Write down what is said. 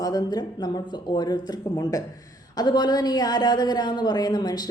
സ്വാതന്ത്ര്യം നമ്മൾക്ക് ഓരോരുത്തർക്കുമുണ്ട്. അതുപോലെ തന്നെ ഈ ആരാധകരാന്ന് പറയുന്ന മനുഷ്യർ.